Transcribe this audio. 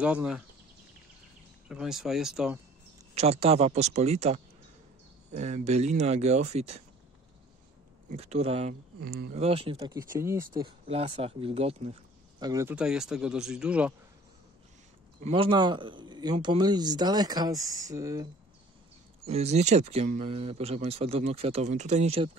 Proszę Państwa, jest to czartawa pospolita, bylina, geofit, która rośnie w takich cienistych lasach wilgotnych. Także tutaj jest tego dosyć dużo. Można ją pomylić z daleka z niecierpkiem, proszę Państwa, drobnokwiatowym. Tutaj niecierpka.